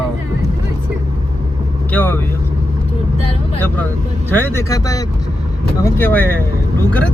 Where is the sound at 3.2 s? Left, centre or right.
Centre.